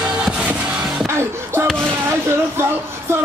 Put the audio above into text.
Hey, jump on the to the floor.